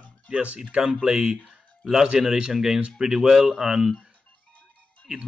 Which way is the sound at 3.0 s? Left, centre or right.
Centre.